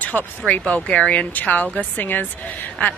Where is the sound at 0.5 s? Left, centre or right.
Left.